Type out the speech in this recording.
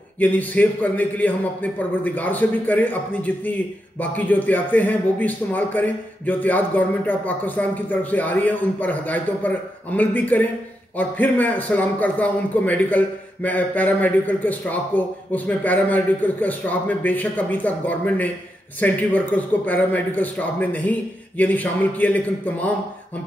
यानी सेव करने के लिए हम अपने परवरदिगार से भी करें, अपनी जितनी बाकी जो एहतियातें हैं वो भी इस्तेमाल करें, जो एहतियात गवर्नमेंट ऑफ पाकिस्तान की तरफ से आ रही है उन पर हदायतों पर अमल भी करें। और फिर मैं सलाम करता हूँ उनको मेडिकल पैरामेडिकल के स्टाफ को। उसमें पैरामेडिकल के स्टाफ में बेशक अभी तक गवर्नमेंट ने सैनिटरी वर्कर्स को पैरामेडिकल स्टाफ में नहीं यानी शामिल किया, लेकिन तमाम हम।